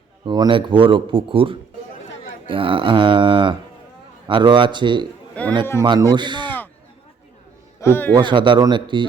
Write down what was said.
অনেক বড় পুকুর, আরও আছে অনেক মানুষ। খুব অসাধারণ একটি।